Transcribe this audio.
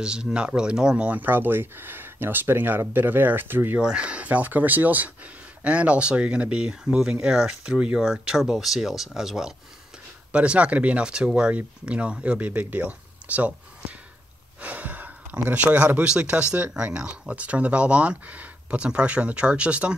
Is not really normal and probably, you know, spitting out a bit of air through your valve cover seals. And also you're going to be moving air through your turbo seals as well. But it's not going to be enough to where you know, it would be a big deal. So I'm going to show you how to boost leak test it right now. Let's turn the valve on, put some pressure in the charge system.